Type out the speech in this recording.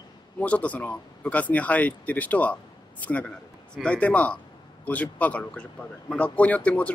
もうちょっとその部活に入ってる人は少なくなる。大体まあ50%から60%ぐらい、まあ、学校によってもちろん。